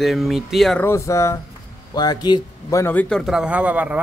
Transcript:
De mi tía Rosa, pues aquí, bueno, Víctor trabajaba barra.